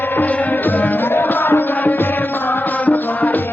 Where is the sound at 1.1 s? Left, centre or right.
Left.